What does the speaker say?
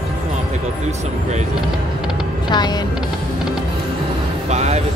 Come on, Pickle, do something crazy. Trying. 5.